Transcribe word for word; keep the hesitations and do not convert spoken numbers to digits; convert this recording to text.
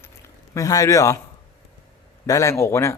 ไม่ให้ด้วยเหรอ ได้แรงอกวะเนี่ย